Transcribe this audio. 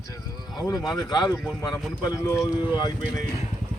అవును, మనది కాదు, మన మునిపల్లిలో ఆగిపోయినాయి.